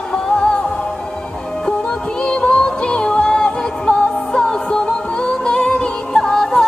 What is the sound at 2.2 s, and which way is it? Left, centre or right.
Music, centre.